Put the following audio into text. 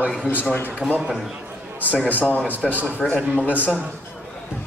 Who's going to come up and sing a song, especially for Ed and Melissa.